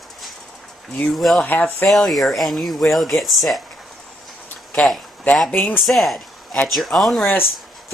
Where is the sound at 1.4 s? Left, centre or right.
Left.